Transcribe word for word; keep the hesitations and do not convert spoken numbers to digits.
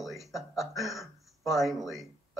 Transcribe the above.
Finally.